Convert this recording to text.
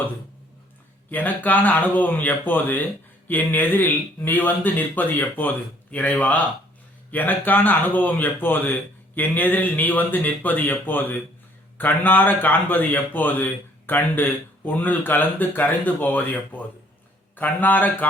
எனக்கான அனுபவம் எப்போது? என் எதிரில் நீ வந்து நிற்பது எப்போது? இறைவா, எனக்கான அனுபவம் எப்போது? என் எதிரில் நீ வந்து நிற்பது எப்போது? கண்ணார காண்பது எப்போது? கண்டு உன்னுள் கலந்து கரைந்து போவது எப்போது? கண்ணார.